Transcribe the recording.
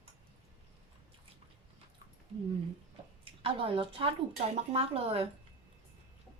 อร่อยรสชาติถูกใจมาก ๆ เลย